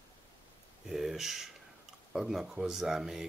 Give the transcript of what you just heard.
És adnak hozzá még.